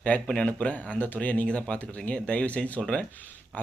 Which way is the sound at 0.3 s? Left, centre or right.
Left.